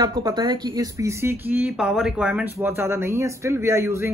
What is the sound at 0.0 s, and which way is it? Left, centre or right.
Speech, centre.